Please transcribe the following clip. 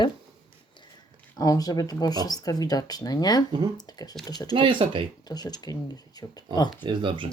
O, żeby to było wszystko widoczne, nie? Mhm. Tylko jeszcze troszeczkę, No jest okej. troszeczkę niżej ciut. O, jest dobrze.